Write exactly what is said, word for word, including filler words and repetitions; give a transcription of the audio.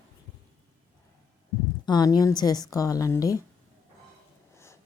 Onions వేసుకోవాలండి.